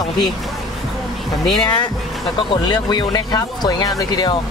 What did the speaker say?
2 ที แบบนี้นะฮะ แล้วก็กดเลือกวิวนะครับ สวยงามเลยทีเดียว